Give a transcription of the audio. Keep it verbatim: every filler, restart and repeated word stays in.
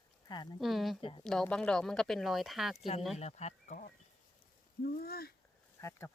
ผ่ามัน อืม ดอกบางดอกมันก็เป็นรอยทากกินนะ ละพัดกรอบ นัว พัดกับ